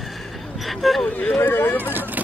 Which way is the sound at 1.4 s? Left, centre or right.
Left.